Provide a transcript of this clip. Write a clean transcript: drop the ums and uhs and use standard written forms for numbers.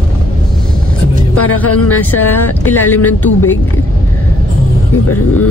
Ano yung Para kang nasa ilalim ng tubig. Yung parang,